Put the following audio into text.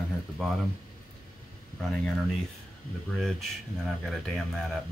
Here at the bottom, running underneath the bridge, and then I've got to dam that up.